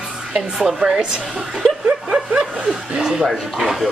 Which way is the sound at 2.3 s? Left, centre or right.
Right.